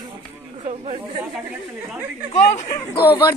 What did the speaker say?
गोबर।